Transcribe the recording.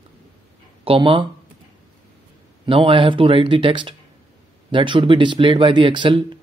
comma. Now I have to write the text that should be displayed by the Excel.